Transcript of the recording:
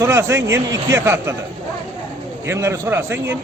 Sorarsan yem ikiye katladı. Yemleri sorarsan yem.